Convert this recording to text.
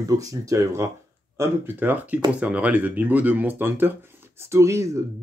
Unboxing qui arrivera un peu plus tard, qui concernera les Amiibo de Monster Hunter Stories.